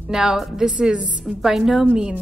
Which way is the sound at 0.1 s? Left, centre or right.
Centre.